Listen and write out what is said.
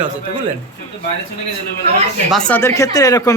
যেত, বুঝলেন? বাচ্চাদের ক্ষেত্রে এরকম।